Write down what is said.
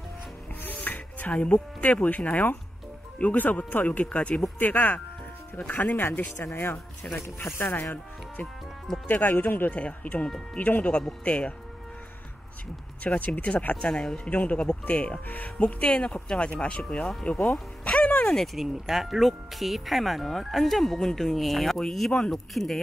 자, 이 목대 보이시나요? 여기서부터 여기까지 목대가 제가 가늠이 안 되시잖아요. 제가 지금 봤잖아요. 지금 목대가 요 정도 돼요. 이 정도. 이 정도가 목대예요. 지금 제가 지금 밑에서 봤잖아요. 이 정도가 목대예요. 목대에는 걱정하지 마시고요. 요거 8만원에 드립니다. 로키 8만원. 완전 묵은둥이에요. 자, 이거 2번 로키인데요.